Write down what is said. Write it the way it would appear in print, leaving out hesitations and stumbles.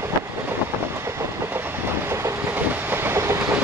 (no speech)